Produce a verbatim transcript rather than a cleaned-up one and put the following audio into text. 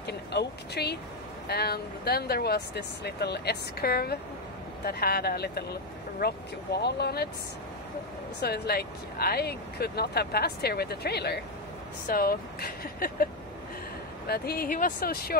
An oak tree, and then there was this little S-curve that had a little rock wall on it. So it's like I could not have passed here with the trailer. So, but he, he was so sure.